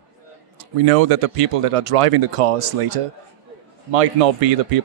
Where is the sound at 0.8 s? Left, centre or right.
Right.